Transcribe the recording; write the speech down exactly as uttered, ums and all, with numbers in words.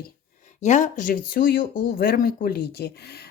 Я живцюю у вермикуліті.